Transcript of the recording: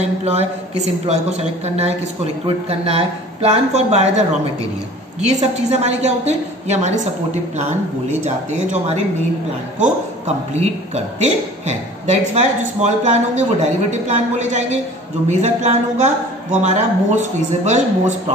Employ, किस employ को select करना है, किसको रिक्रूट करना है, plan for buy the raw material, ये सब चीज़ें हमारे क्या होते हैं, ये हमारे सपोर्टिव प्लान बोले जाते हैं जो हमारे मेन प्लान को कंप्लीट करते हैं। That's why जो स्मॉल प्लान होंगे वो डेरिवेटिव प्लान बोले जाएंगे, जो मेजर प्लान होगा वो हमारा most feasible, most.